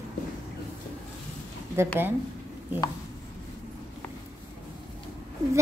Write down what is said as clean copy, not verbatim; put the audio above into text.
The pen? Yeah.